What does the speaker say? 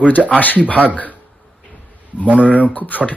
করি যে 80% মনোনয়ন খুব সঠিক।